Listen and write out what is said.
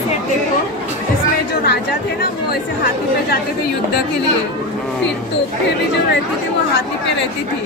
देखो, इसमें जो राजा थे ना, वो ऐसे हाथी पे जाते थे युद्ध के लिए। फिर तोपें भी जो रहती थी, वो हाथी पे रहती थी।